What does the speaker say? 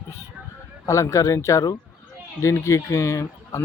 అలంకరించారు. దీనికి.